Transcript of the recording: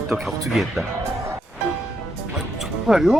또 격투기 했다. 정말요?